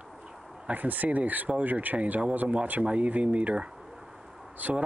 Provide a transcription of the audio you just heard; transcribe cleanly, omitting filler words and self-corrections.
I can see the exposure change. I wasn't watching my EV meter. So what